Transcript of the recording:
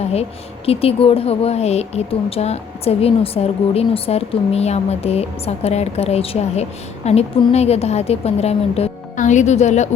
आहे. किती गोड हवं आहे हे तुमच्या चवीनुसार, गोडीनुसार तुम्ही यामध्ये साखर ॲड करायची आहे. आणि पुन्हा एकदा 10 ते 15 मिनटं चांगली दुधाला.